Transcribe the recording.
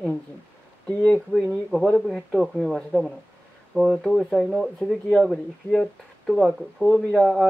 エンジン、DFV に5バルブヘッドを組み合わせたもの。搭載のスズキアグリ、フィアットフットワーク、フォーミュラ。